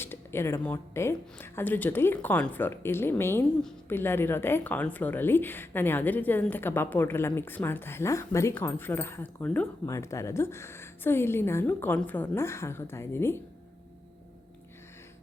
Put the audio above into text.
ಎರಡು ಮೊಟ್ಟೆ, ಅದ್ರ ಜೊತೆಗೆ ಕಾರ್ನ್ಫ್ಲೋರ್. ಇಲ್ಲಿ ಮೇಯ್ನ್ ಪಿಲ್ಲರ್ ಇರೋದೇ ಕಾರ್ನ್ಫ್ಲೋರಲ್ಲಿ. ನಾನು ಯಾವುದೇ ರೀತಿಯಾದಂಥ ಕಬಾಬ್ ಪೌಡ್ರೆಲ್ಲ ಮಿಕ್ಸ್ ಮಾಡ್ತಾಯಿಲ್ಲ, ಬರೀ ಕಾರ್ನ್ಫ್ಲೋರ್ ಹಾಕ್ಕೊಂಡು ಮಾಡ್ತಾ ಇರೋದು. ಸೊ ಇಲ್ಲಿ ನಾನು ಕಾರ್ನ್ಫ್ಲೋರ್ನ ಹಾಕೋತಾ ಇದ್ದೀನಿ.